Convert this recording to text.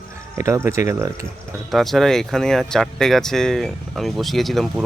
এটাও বেঁচে গেল আর কি। আর তাছাড়া এখানে আর চারটে গাছে আমি বসিয়েছিলাম পুরো।